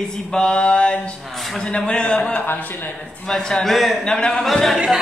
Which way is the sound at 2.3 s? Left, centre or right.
Left.